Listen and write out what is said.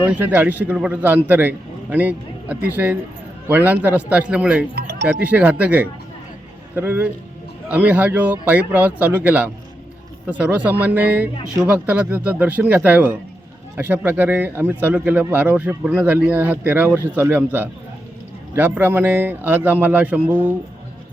200 ते 250 किलोमीटरचं अंतर आहे आणि अतिशय वळणांचा रस्ता असल्यामुळे ते अतिशय घातक आहे. तर आम्ही हा जो पायी प्रवास चालू केला, तर सर्वसामान्य शिवभक्ताला त्याचं दर्शन घेता यावं अशा प्रकारे आम्ही चालू केलं. 12 वर्षे पूर्ण झाली आहे, हा 13 वर्ष चालू आहे आमचा. ज्याप्रमाणे आज आम्हाला शंभू.